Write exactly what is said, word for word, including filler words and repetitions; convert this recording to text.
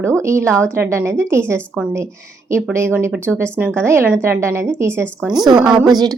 ఈ లావు థ్రెడ్ అనేది తీసేసుకోండి. ఇప్పుడు ఇదిగోండి, ఇప్పుడు చూపిస్తున్నాను కదా, ఇలాంటి థ్రెడ్ అనేది తీసేసుకొని సో ఆపోజిట్.